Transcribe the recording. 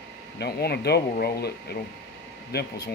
You don't want to double roll it, it'll dimples.